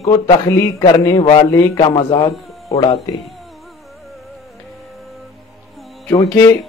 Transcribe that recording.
को तख्लीक करने वाले का मजाक उड़ाते हैं। चूंकि।